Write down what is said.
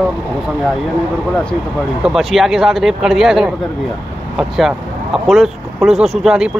होश में आई है नहीं, बिल्कुल ऐसी तो पड़ी। तो बचिया के साथ रेप कर दिया इसने? रेप कर दिया। अच्छा, अब पुलिस को सूचना दी?